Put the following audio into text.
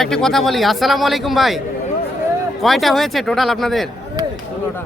একটা কথা বলি। আসসালামু আলাইকুম ভাই, কয়টা হয়েছে টোটাল আপনাদের?